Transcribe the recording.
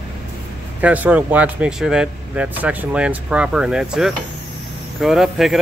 Kind of sort of watch, make sure that that section lands proper, and that's it. Go it up, pick it